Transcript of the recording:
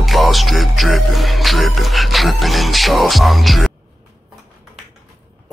Boss drip, dripping, dripping, dripping in sauce. I'm dripping.